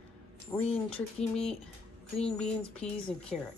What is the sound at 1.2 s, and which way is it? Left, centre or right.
Speech, left.